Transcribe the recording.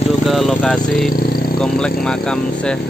Ke lokasi komplek makam Syekh.